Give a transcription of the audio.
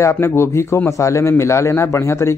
आपने गोभी को मसाले में मिला लेना है बढ़िया तरीके।